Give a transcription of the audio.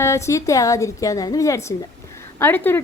ചീത്തയാകാതിരിക്കുക എന്നായിരുന്നു വിചാരിച്ചിരുന്നത്. അടുത്തൊരു.